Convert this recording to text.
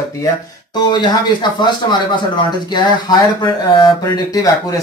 सकती है। तो यहाँ पे इसका फर्स्ट हमारे पास एडवांटेज क्या है, higher predictive accuracy.